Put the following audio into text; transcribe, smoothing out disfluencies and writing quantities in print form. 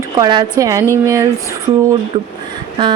করা আছে, animals, fruit.